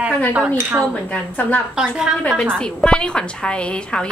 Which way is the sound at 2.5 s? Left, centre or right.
Centre.